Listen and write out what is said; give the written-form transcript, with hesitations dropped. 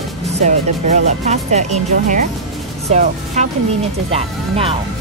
So the Barilla pasta angel hair. So how convenient is that? Now,